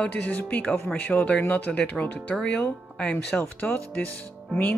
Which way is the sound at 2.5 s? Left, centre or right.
Centre.